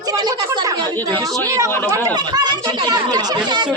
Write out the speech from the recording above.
మీరు ఒక.